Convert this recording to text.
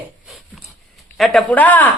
એ ટપુડા.